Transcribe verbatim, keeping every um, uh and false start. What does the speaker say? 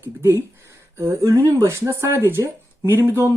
Gibi değil. Ee, ölünün başında sadece Mirmidon.